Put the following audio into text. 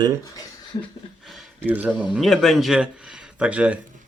Już ze mną nie będzie. Także.